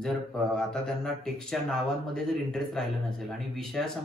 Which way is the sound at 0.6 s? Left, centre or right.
Centre.